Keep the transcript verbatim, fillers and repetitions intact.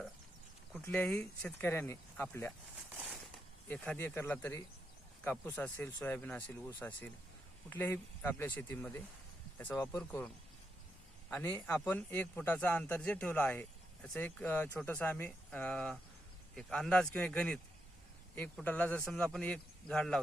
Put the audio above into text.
कुठल्याही शेतकऱ्याने आपल्या एखादी एकरला तरी कापूस असेल, सोयाबीन असेल, ऊस असेल, कुठल्याही आपल्या शेतीमध्ये याचा वापर करून आणि आपण एक फुटाचा अंतर जे ठेवलं आहे याचा एक छोटासा आम्ही एक अंदाज किंवा एक गणित, एक फुटाला जर समजा आपण एक झाड लावलं.